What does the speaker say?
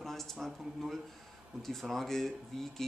2.0 und die Frage, wie